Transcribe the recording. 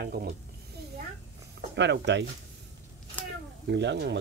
Ăn con mực. Có đâu kỳ. Người lớn ăn mực.